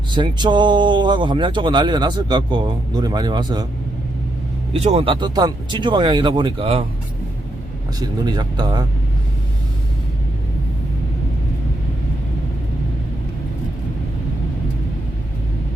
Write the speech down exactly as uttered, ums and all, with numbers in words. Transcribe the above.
생초하고 함양 쪽은 난리가 났을 것 같고, 눈이 많이 와서. 이쪽은 따뜻한 진주 방향이다 보니까 확실히 눈이 작다.